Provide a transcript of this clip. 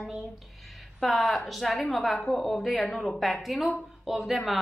Pa želim ovako ovde jednu lupetinu, ovde.